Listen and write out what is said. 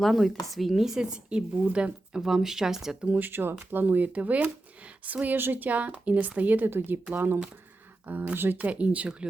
Плануйте свій місяць, і буде вам щастя, тому що плануєте ви своє життя і не стаєте тоді планом життя інших людей.